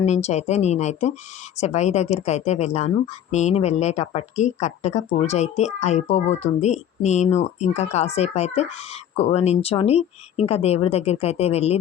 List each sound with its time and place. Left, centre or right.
0.0 s speech: left